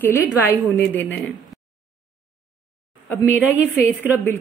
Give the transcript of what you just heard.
के लिए ड्राई होने देना है। अब मेरा ये फेस स्क्रब।